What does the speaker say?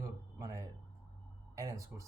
মানে অ্যারেঞ্জ করছি।